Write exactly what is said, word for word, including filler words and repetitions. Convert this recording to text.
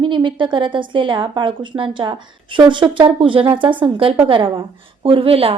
निमित्त करत असलेल्या बाळकृष्णांच्या षोडशोपचार पूजनाचा संकल्प करावा. पूर्वेला.